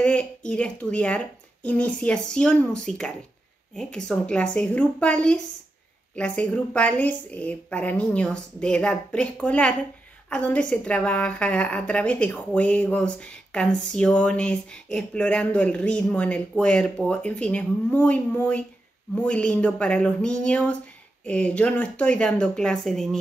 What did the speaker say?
Ir a estudiar iniciación musical, que son clases grupales para niños de edad preescolar, a donde se trabaja a través de juegos, canciones, explorando el ritmo en el cuerpo. En fin, es muy, muy, muy lindo para los niños. Yo no estoy dando clase de